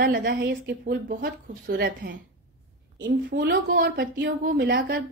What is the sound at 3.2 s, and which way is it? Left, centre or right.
A woman's voice, right.